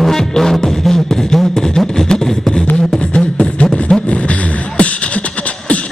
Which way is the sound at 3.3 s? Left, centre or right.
Left.